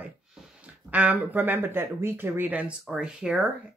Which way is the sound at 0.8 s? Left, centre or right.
Right.